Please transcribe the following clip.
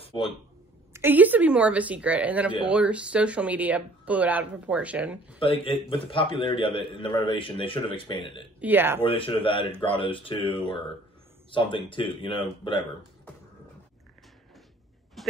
Well, it used to be more of a secret, and then of course social media blew it out of proportion. But with the popularity of it and the renovation, they should have expanded it. Yeah. Or they should have added grottos too, or something too, you know, whatever.